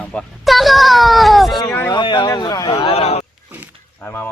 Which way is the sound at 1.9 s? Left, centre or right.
Left.